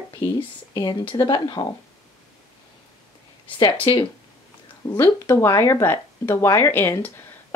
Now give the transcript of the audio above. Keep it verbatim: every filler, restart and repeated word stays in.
Piece into the buttonhole. Step two. Loop the wire but the wire end.